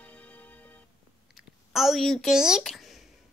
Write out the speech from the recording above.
Oh, you did?